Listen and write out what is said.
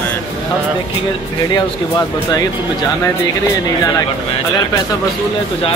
हम देखेंगे भेड़िया, उसके बाद बताएंगे तुम्हें जाना है देख रहे हैं या नहीं जाना है। अगर पैसा वसूल है तो जाना।